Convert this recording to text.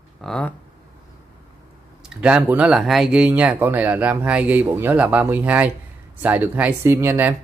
Đó. RAM của nó là 2 GB nha, con này là RAM 2 GB, bộ nhớ là 32, xài được 2 sim nha anh em.